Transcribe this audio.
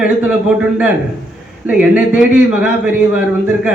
எழுத்துல போட்டுண்டார். இல்லை, என்னை தேடி மகா பெரியவார் வந்திருக்கார்.